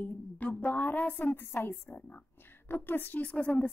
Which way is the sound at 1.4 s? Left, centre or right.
Left.